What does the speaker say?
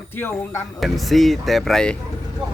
เที่ยวผมดัน ស៊ីតែប្រៃ។